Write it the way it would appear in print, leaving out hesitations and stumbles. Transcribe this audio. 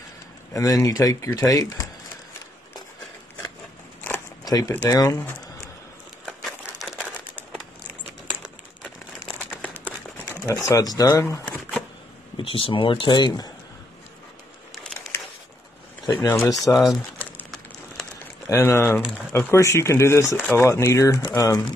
And then you take your tape, tape it down. That side's done. Get you some more tape. Tape down this side. And of course you can do this a lot neater.